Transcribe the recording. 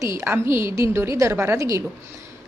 आम्ही दिंडोरी दरबारात गेलो.